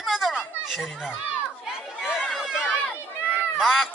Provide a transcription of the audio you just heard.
Медонад? Шеринар.